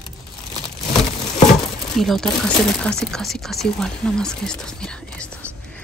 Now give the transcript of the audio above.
Y la otra acá se ve casi, casi, casi igual. Nada más que estos, mira, estos.